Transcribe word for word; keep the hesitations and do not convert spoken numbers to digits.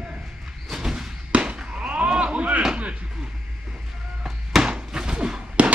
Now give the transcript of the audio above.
아, 거의 직구야, 직구.